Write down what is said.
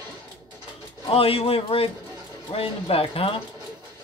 Oh, you went right in the back, huh?